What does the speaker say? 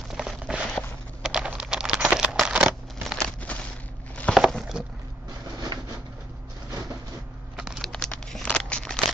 Okay.